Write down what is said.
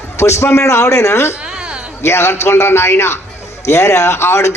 Pushpa madam ఆవిడేనా? జాగ్రత్తగా నాయన. ఏరా? ఆవిడ.